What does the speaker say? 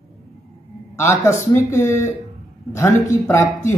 आकस्मिक धन की प्राप्ति।